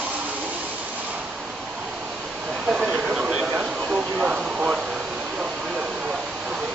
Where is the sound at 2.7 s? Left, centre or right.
Centre.